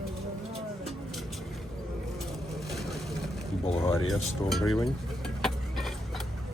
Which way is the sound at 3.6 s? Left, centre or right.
Centre.